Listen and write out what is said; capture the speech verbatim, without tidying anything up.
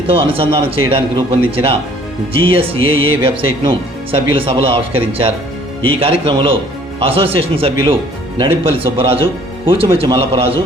తో అనుసంధానం చేయడానికి రూపొందించిన జీఎస్ఏఏ వెబ్సైట్ను సభ్యుల సభలో ఆవిష్కరించారు. ఈ కార్యక్రమంలో అసోసియేషన్ సభ్యులు నడింపల్లి సుబ్బరాజు, కూచిమంచి మల్లపరాజు.